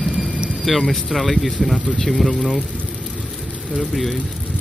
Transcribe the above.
Tyjo, mistra ligy si natočím rovnou. To je dobrý, viď?